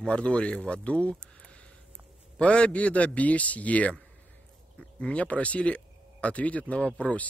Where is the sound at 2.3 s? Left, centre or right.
Left.